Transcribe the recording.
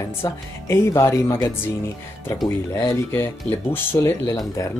E i vari magazzini, tra cui le eliche, le bussole, le lanterne.